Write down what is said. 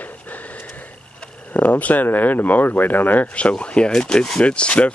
I'm standing there and the mower's way down there. So yeah, it's definitely.